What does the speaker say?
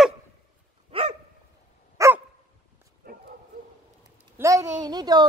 Lady, niet doen.